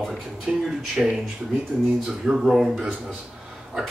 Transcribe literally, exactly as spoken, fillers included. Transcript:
And continue to change to meet the needs of your growing business.